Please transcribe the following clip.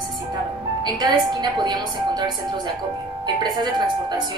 Necesitaban. En cada esquina podíamos encontrar centros de acopio, empresas de transportación.